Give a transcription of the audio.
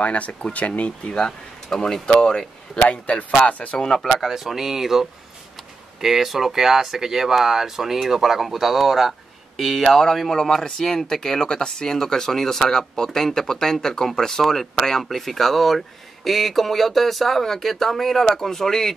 Vaina se escuche nítida, los monitores, la interfaz, eso es una placa de sonido, que eso es lo que hace que lleva el sonido para la computadora. Y ahora mismo lo más reciente, que es lo que está haciendo que el sonido salga potente, potente, el compresor, el preamplificador. Y como ya ustedes saben, aquí está, mira la consolita.